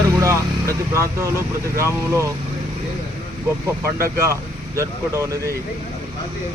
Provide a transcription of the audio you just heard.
కూడా ప్రతి ప్రాంతంలో, ప్రతి గ్రామంలో గొప్ప పండగగా జరుపుకోవడం అనేది.